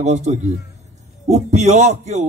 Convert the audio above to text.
Negócio todinho. O pior que eu